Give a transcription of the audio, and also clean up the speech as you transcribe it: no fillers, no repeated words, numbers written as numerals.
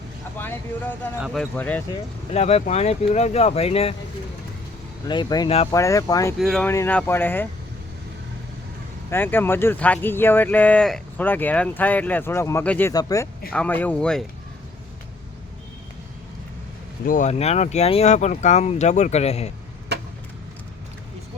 આ પાણી પીવડાવતા. આ ભાઈ ભરે છે. એટલે આ ભાઈ, પાણી પીવડાવજો આ ભાઈને. એટલે એ ભાઈ ના પાડે છે, પાણી પીવડાવવાની ના પાડે છે, કારણ કે મજૂર થાકી ગયા હોય એટલે થોડાક હેરાન થાય, એટલે થોડાક મગજે તપે, આમાં એવું હોય. જો, નાનો ટેણીયો છે પણ કામ જબર કરે છે.